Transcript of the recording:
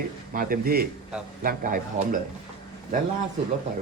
มาเต็มที่ ครับ ร่างกายพร้อมเลย และล่าสุดเราต่อย